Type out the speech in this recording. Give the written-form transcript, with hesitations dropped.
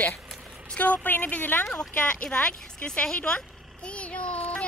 Ska vi hoppa in i bilen och åka iväg? Ska vi säga hej då? Hej då!